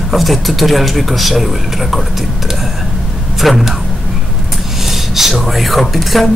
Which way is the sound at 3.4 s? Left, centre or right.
Centre.